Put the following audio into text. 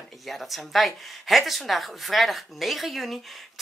Ja, dat zijn wij. Het is vandaag vrijdag 9 juni.